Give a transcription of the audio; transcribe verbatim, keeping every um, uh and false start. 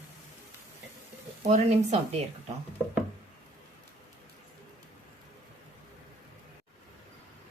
ஒரு நிமிஷம் அப்படியே இருக்கட்டும்.